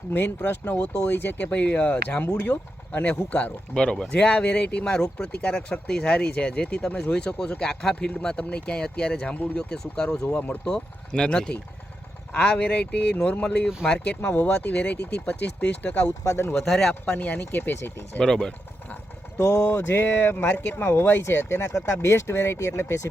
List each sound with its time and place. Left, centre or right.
0.1 s speech: left
3.8 s speech: centre
10.2 s speech: left
10.7 s speech: centre
13.8 s speech: centre
14.2 s speech: left
16.6 s speech: centre
16.9 s speech: left
17.7 s speech: left
18.2 s speech: centre
19.4 s speech: left
19.7 s speech: left